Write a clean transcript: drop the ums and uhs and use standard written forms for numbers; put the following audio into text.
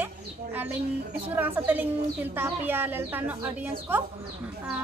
Aling esu rasa teling tilta peya leltan audience ko.